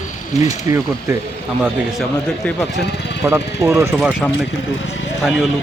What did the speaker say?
নিষ্ক্রিয় করতে আমরা দেখেছি। আপনারা দেখতেই পাচ্ছেন হঠাৎ পৌরসভার সামনে কিন্তু স্থানীয় লোক।